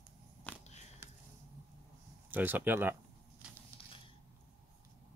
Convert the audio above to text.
第11啦。